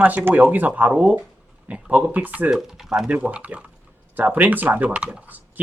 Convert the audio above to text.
하시고 여기서 바로 네, bug fix 만들고 갈게요. 자, branch 만들고 갈게요.